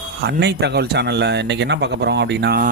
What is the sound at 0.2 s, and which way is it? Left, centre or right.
Speech, right.